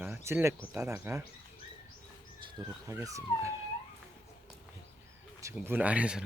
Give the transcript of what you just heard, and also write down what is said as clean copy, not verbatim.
찔레꽃 따다가 주도록 하겠습니다. 지금 문 안에서는.